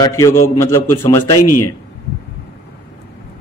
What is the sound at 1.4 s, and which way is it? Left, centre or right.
Speech, left.